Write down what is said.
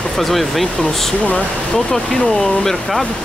Vou fazer um evento no sul, né? Então eu tô aqui no mercado.